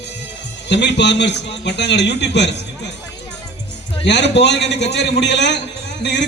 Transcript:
Tamil farmers Pattangadu YouTuber. யாரும் போகாதீங்க, கச்சேரி முடியல. இன்னும்.